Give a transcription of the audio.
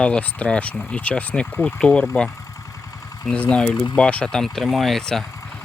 Страшно. І часнику торба. Не знаю, Любаша там тримається.